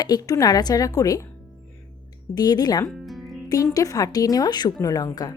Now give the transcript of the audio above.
একটু নাড়াচাড়া করে দিয়ে দিলাম 3টে ফাটিয়ে নেওয়া শুকনো লঙ্কা।